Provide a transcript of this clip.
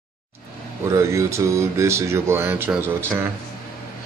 What up, YouTube? This is your boy Interns 010.